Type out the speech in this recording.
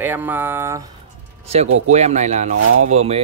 Em xe của cô em này là nó vừa mới.